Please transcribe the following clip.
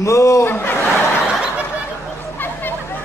Mu.